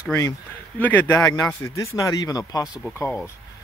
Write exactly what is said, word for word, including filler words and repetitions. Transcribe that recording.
Screen. You look at diagnostics, this is not even a possible cause.